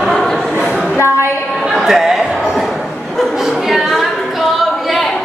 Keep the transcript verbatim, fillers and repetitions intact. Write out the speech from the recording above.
Naj. T. Świadkowie.